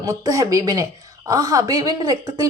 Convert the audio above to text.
മുത്ത് ഹബീബിനെ, ആ ഹബീബിന്റെ രക്തത്തിൽ.